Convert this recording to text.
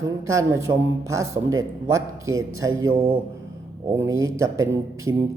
ทุกท่านมาชมพระสมเด็จวัดเกศไชโย องค์นี้จะเป็นพิมพ์